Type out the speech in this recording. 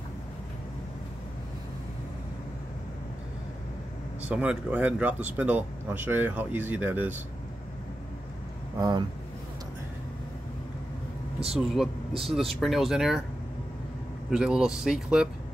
So I'm going to go ahead and drop the spindle. I'll show you how easy that is. This is the spring that was in here. There's a little C-clip.